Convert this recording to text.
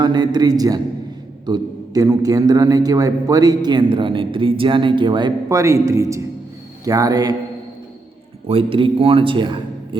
અને ત્રિજ્યા, તો તેનું કેન્દ્રને કહેવાય પરિકેન્દ્ર અને ત્રિજ્યાને કહેવાય પરિત્રિજ્યા. ક્યારે કોઈ ત્રિકોણ છે આ.